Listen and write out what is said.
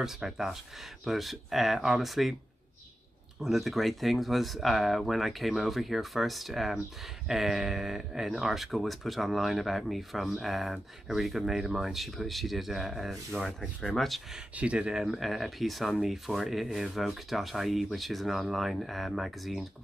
About that. But honestly, one of the great things was when I came over here first, an article was put online about me from a really good mate of mine. She did, Lauren, thank you very much. She did a piece on me for evoke.ie, which is an online magazine.